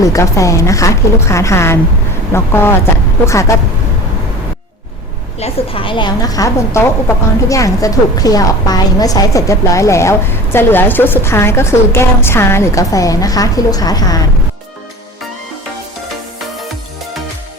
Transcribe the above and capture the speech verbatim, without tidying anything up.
รือกาแฟนะคะ ที่ลูกค้าทาน แล้วก็จะลูกค้าก็ และสุดท้ายแล้วนะคะ บนโต๊ะอุปกรณ์ทุกอย่างจะถูกเคลียร์ออกไปเมื่อใช้เสร็จเรียบร้อยแล้ว จะเหลือชุดสุดท้ายก็คือแก้วชาหรือกาแฟนะคะ ที่ลูกค้าทาน